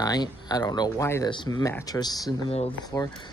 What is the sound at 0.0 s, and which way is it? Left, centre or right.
Speech, centre.